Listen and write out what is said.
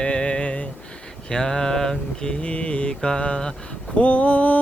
향기가.